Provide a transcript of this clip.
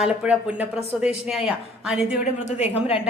ആലപ്പുഴ പുന്നപ്ര സ്വദേശിനിയായ അനിതയുടെ മൃതദേഹം.